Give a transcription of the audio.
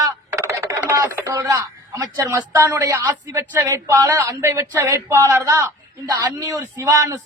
ஜக்கம்மா சொல்றா. அமைச்சர் மஸ்தானுடைய ஆசி பெற்ற வேட்பாளர், அன்பை பெற்ற வேட்பாளர் தான் இந்த அன்னியூர் சிவான்னு.